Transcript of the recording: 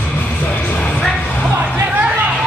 Come on, Jeff, come on!